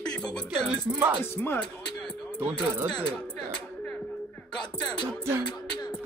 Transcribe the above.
It's mad. It's mad. Don't do it. Don't do it. Goddamn. Goddamn.